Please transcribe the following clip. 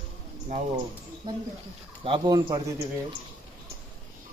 ನಾವು ಲಾಭವನ್ನು ಪಡೆದಿದ್ದೀವಿ.